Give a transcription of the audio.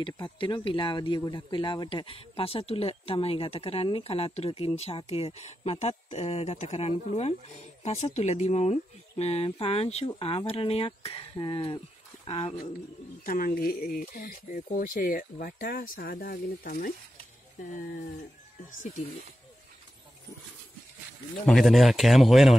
පත් වෙනවා. පිලාවදිය ගොඩක් වෙලාවට පස තුල තමයි ගත කරන්නේ. කලාතුරකින් ශාකය මතත් ගත කරන්න පුළුවන්. පස තුලදී මොවුන් පාංශු ආවරණයක් තමන්ගේ කෝෂය වටා සාදාගෙන තමයි සිටින්නේ. මං හිතන්නේ එයා කෑම හොයනවා.